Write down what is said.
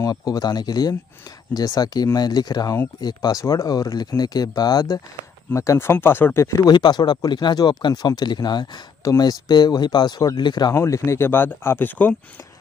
हूँ आपको बताने के लिए। जैसा कि मैं लिख रहा हूँ एक पासवर्ड, और लिखने के बाद मैं कंफर्म पासवर्ड पे फिर वही पासवर्ड आपको लिखना है जो आप कंफर्म पे लिखना है। तो मैं इस पर वही पासवर्ड लिख रहा हूँ। लिखने के बाद आप इसको